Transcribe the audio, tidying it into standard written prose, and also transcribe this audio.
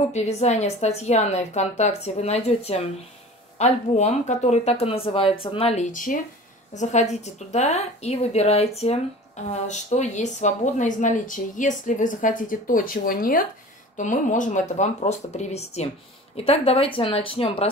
Группе «Вязание с Татьяной» ВКонтакте вы найдете альбом, который так и называется «В наличии». Заходите туда и выбирайте, что есть свободно из наличия. Если вы захотите то, чего нет, то мы можем это вам просто привести. Итак, давайте начнем.